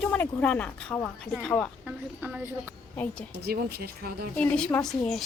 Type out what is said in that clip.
মানে ঘোরা না, খাওয়া, খালি খাওয়া। আমাদের শুধু এই যে জীবন শেষ খাওয়া দাওয়া। ইলিশ মাছ নিয়ে।